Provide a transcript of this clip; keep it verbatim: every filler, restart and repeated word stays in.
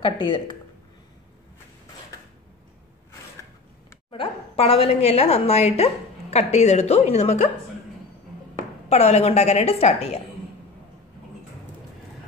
Cut ചെയ്തെടുക്കാം. നമ്മുടെ പടവലങ്ങയെല്ലാം നന്നായിട്ട് കട്ട് ചെയ്തെടുത്തു. ഇനി നമുക്ക് പടവലങ്ങ ഉണ്ടാക്കാനായിട്ട് സ്റ്റാർട്ട് ചെയ്യാം.